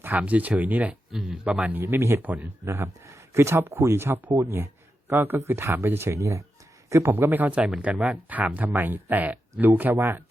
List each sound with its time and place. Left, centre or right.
0.0 s speech: right
1.8 s speech: right
2.2 s speech: right
2.6 s speech: right
4.5 s a sound: right
5.5 s speech: right
7.1 s speech: right